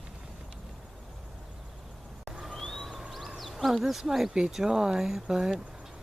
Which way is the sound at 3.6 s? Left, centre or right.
Centre.